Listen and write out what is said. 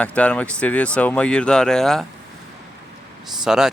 Aktarmak istediği savunma girdi araya. Saraç.